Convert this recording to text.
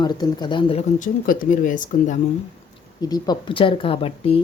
మరుగుతుంది కదా, అందులో కొంచెం కొత్తిమీర వేసుకుందాము. ఇది పప్పుచారు కాబట్టి.